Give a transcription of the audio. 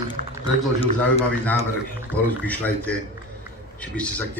Predložil zaujímavý návrh, porozmýšľajte, či by ste sa k